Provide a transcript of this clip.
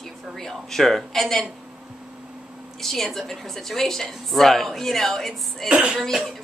you for real. Sure. And then she ends up in her situation. So, Right. You know, it's for me.